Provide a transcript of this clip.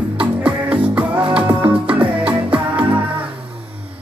Es completa.